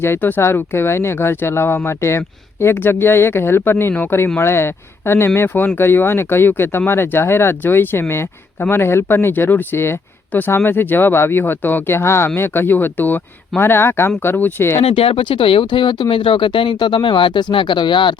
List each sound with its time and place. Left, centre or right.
0.0 s speech: left
15.2 s speech: left